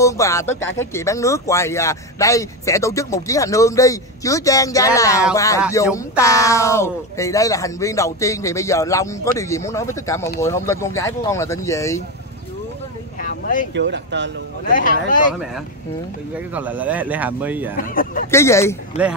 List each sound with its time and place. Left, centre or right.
0.0 s speech: centre
13.2 s a sound: left
13.7 s speech: right
14.7 s speech: left
16.5 s a man's voice: centre
17.7 s speech: left
18.3 s speech: centre